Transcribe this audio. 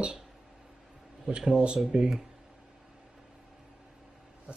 Which can also be a